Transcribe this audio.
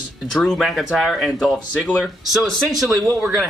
Drew McIntyre and Dolph Ziggler. So essentially what we're going to